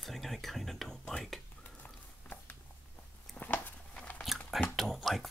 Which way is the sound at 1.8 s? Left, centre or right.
Left.